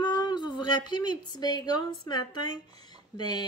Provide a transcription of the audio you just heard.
Monde, vous vous rappelez mes petits bagels ce matin? Ben,